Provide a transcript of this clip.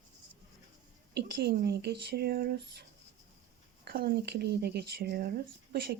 2 ilmeği geçiriyoruz. Kalan ikiliyi de geçiriyoruz. Bu şekilde.